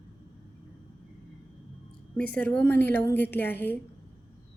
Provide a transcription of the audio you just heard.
मी सर्व मणी लावून घेतले आहे.